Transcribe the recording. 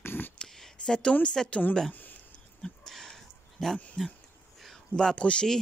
Ça tombe, ça tombe. Là, on va approcher.